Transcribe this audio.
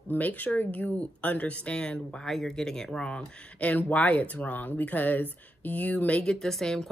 Make sure you understand why you're getting it wrong and why it's wrong, because you may get the same